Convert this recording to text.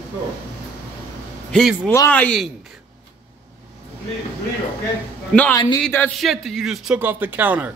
He's lying. Leave it, okay? No, I need that shit that you just took off the counter.